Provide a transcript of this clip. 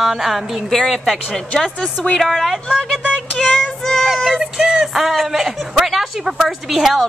Being very affectionate. Just a sweetheart. I look at the kisses. I got a kiss. Right now she prefers to be held.